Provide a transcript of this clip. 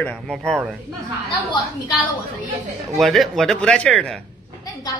的，冒泡的。那你干了我随意。我这不带气儿的。那你干。